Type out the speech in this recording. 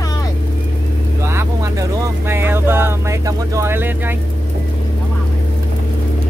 Giò áp không ăn được đúng không? Mày cầm con giò này lên cho anh.